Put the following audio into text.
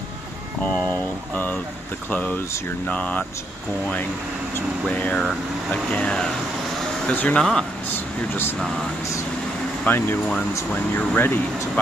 All of the clothes you're not going to wear again. Because you're not. You're just not. Buy new ones when you're ready to buy.